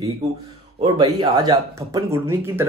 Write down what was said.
ठीक हूँ। और भाई आज आप फप्पन गुडनी की तरफ।